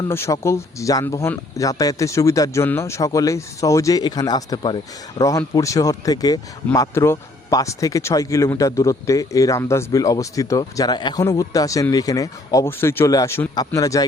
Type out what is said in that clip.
সকল যানবাহন যাতায়াতের সুবিধার জন্য সকলেই সহজেই এখানে আসতে পারে। রহনপুর শহর থেকে মাত্র 5 থেকে 6 কিলোমিটার দূরত্বে এই রামদাস বিল অবস্থিত। যারা এখনও ঘুরতে আসেননি এখানে অবশ্যই চলে আসুন। আপনারা।